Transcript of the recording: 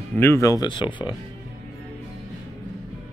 New velvet sofa.